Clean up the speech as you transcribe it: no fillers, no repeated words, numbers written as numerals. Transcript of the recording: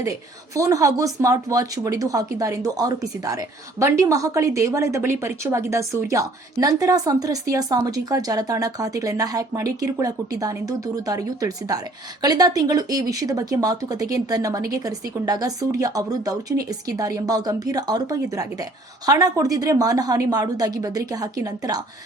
Phone ಹಾಗೂ smart watch ಒಡೆದು ಹಾಕಿದ್ದಾರೆಂದು ಆರೋಪಿಸಿದ್ದಾರೆ. ಬಂಡಿ ಮಹಾಕಾಳಿ ದೇವಾಲಯದ ಬಳಿ ಪರಿಚಯವಾಗಿದ್ದ ಸೂರ್ಯ ನಂತರ ಸಂತ್ರಸ್ತೆಯ ಸಾಮಾಜಿಕ ಜಾಲತಾಣ ಖಾತೆಗಳನ್ನು ಹ್ಯಾಕ್ ಮಾಡಿ ಕಿರುಕುಳ ಕೊಟ್ಟಿದ್ದಾನೆಂದು ದೂರುದಾರೆಯು ತಿಳಿಸಿದ್ದಾರೆ. ಕಳೆದ ತಿಂಗಳು ಈ ವಿಷಯದ ಬಗ್ಗೆ ಮಾತುಕತೆಗೆ ತನ್ನ ಮನೆಗೆ ಕರೆಸಿಕೊಂಡಾಗ ಸೂರ್ಯ ಅವರು ದೌರ್ಜನ್ಯ ಎಸಗಿದ್ದಾರೆ ಎಂಬ ಗಂಭೀರ ಆರೋಪ ಎದುರಾಗಿದೆ. ಹಣ ಕೊಡದಿದ್ರೆ ಮಾನಹಾನಿ ಮಾಡುವುದಾಗಿ ಬೆದರಿಕೆ ಹಾಕಿ ನಂತರ